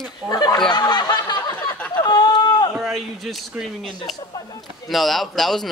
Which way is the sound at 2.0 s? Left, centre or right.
Left.